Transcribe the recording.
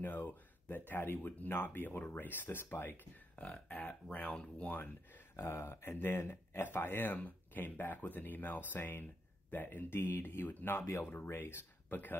Know that Tadej would not be able to race this bike at round one. And then FIM came back with an email saying that indeed he would not be able to race because